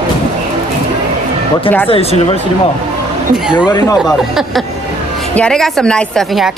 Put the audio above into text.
What can I say? It's University Mall. You already know about it. Yeah, they got some nice stuff in here.